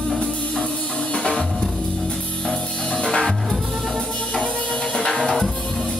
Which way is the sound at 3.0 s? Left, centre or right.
Centre.